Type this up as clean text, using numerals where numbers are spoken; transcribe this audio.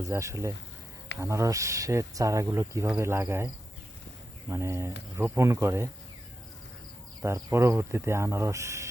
যে আসলে আনারসের চারাগুলো কিভাবে লাগায়, মানে রোপণ করে, তার পরবর্তীতে আনারস।